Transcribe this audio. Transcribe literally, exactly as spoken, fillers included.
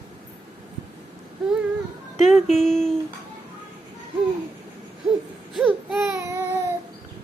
টুকি।